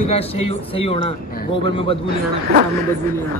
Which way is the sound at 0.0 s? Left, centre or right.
Left.